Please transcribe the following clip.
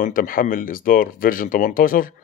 انت محمل الإصدار version 18.